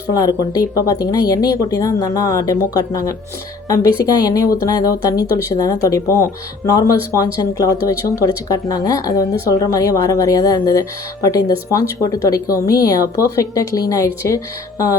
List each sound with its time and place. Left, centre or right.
0.1 s a woman's voice: centre